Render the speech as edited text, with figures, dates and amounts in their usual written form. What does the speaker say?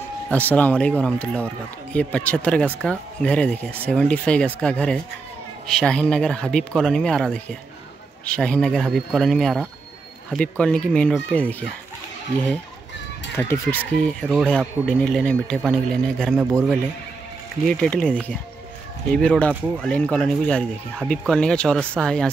अस्सलाम वालेकुम रहमतुल्लाहि व बरकातुहू। ये 75 गज़ का घर है देखिए, 75 गज़ का घर है। शाहीन नगर हबीब कॉलोनी में आ रहा देखिए, शाहीन नगर हबीब कॉलोनी में आ रहा, हबीब कॉलोनी की मेन रोड पे देखिए। ये है 30 फीट्स की रोड है, आपको ड्रेनेज लेने, मीठे पानी के लेने, घर में बोरवेल है, क्लियर टाइटल है देखिए। ये भी रोड आपको अलाइन कॉलोनी को जा रही देखिए, हबीब कॉलोनी का चौरस्ता है यहाँ।